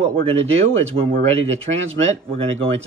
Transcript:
What we're going to do is when we're ready to transmit, we're going to go into